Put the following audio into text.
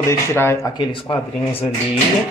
Poder tirar aqueles quadrinhos ali.